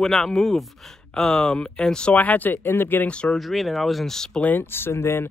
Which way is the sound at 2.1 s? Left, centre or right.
Left.